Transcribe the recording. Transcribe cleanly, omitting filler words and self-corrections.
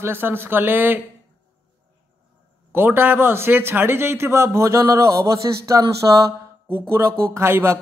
ଟ୍ରାନ୍ସଲେସନ୍ସ କଲେ କୋଉଟା ହେବ? ସେ ଛାଡ଼ି ଯାଇଥିବା ଭୋଜନର ଅବଶିଷ୍ଟାଂଶ କୁକୁରକୁ ଖାଇବାକୁ।